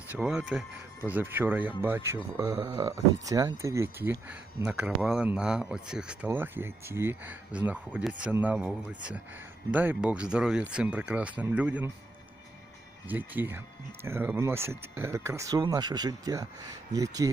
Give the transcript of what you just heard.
Працювати. Позавчора я бачив офіціантів, які накривали на оцих столах, які знаходяться на вулиці. Дай Бог здоров'я цим прекрасним людям, які вносять красу в наше життя, які